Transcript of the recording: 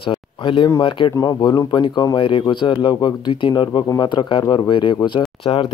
छ। अहिले मार्केटमा भोल्युम पनि कम आइरहेको छ, लगभग 2-3 अर्बको मात्र कारोबार भइरहेको छ। 4।